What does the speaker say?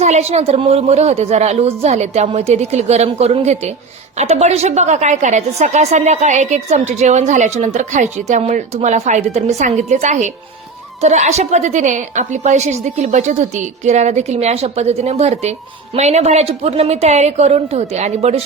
झाल्याच्या नंतर मुरमुरे होते, जरा लूज झाले, त्यामुळे ते देखील गरम करून घेते. आता बडीशेप बघा काय करायचं, सकाळ संध्याकाळ एक एक चमचे जेवण झाल्याच्या नंतर खायची. त्यामुळे तुम्हाला फायदे तर मी सांगितलेच आहे. तर अशा पद्धतीने आपली पैशाची देखील बचत होती. किराणा देखील मी अशा पद्धतीने भरते. महिन्याभराची पूर्ण मी तयारी करून ठेवते आणि बडीशेप.